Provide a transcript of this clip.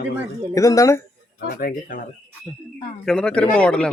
ഇതെന്താണ്? കിണറൊക്കെ ഒരു മോഡലാണ്.